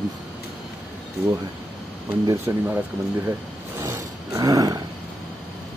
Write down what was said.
वो है मंदिर, शनि महाराज का मंदिर है।